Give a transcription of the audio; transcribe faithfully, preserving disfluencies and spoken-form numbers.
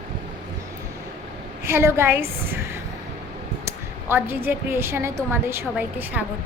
Hello guys, Adrija ক্রিয়েশনে তোমাদের সবাইকে স্বাগত।